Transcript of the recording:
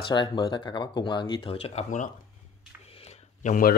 Sau đây mời tất cả các bác cùng nghi thử chất âm của nó. Dòng MR.